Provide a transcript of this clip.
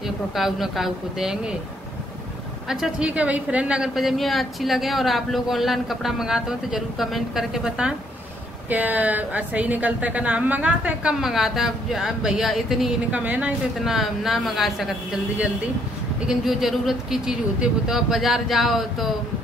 देखो काऊ ना काऊ को देंगे। अच्छा ठीक है भाई फ्रेंड, अगर पजामियाँ अच्छी लगे और आप लोग ऑनलाइन कपड़ा मंगाते हो तो ज़रूर कमेंट करके बताएं क्या सही निकलता है का ना। हम मंगाते हैं, कम मंगाते हैं। अब भैया इतनी इनकम है ना तो इतना ना मंगा सकते जल्दी जल्दी, लेकिन जो ज़रूरत की चीज़ होती है वो तो अब बाज़ार जाओ तो।